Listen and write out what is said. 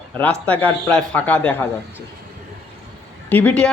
রাস্তাঘাট প্রায় ফাঁকা দেখা যাচ্ছে। টিভিটেন।